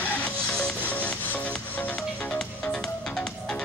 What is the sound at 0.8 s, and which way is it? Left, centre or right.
Music, left.